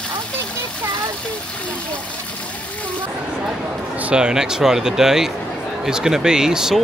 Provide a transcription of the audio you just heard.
So next ride of the day is going to be Saw